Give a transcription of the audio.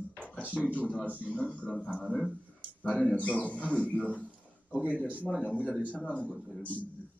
가치중립적으로 운영할 수 있는 그런 방안을 마련해서 하고 있고요. 거기에 이제 수많은 연구자들이 참여하는 거죠. 예를 들면.